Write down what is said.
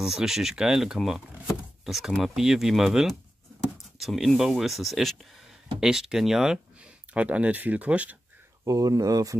Das ist richtig geil, das kann man biege, wie man will. Zum Inbaue ist es echt, echt genial. Hat aa net viel koscht. Und von